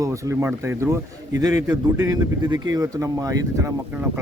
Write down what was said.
ವಸೂಲಿ ಮಾಡ್ತಾಯಿದ್ರು. ಇದೇ ರೀತಿ ದುಡ್ಡಿನಿಂದ ಬಿದ್ದಿದ್ದಕ್ಕೆ ಇವತ್ತು ನಮ್ಮ 5 ಜನ ಮಕ್ಕಳನ್ನ ನಾವು.